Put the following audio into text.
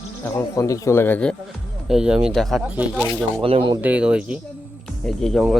এখন কোন দিক চলে গেছে। এই যে আমি দেখাচ্ছি, এই যে আমি জঙ্গলের মধ্যেই রয়েছি। এই যে জঙ্গল।